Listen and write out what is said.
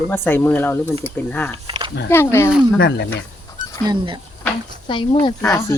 รือว่าใส่มือเราหรือมันจะเป็นห้า ย่างแล้ว นั่นแหละแม่ นั่นแหละ ใส่มือ ห้าสี่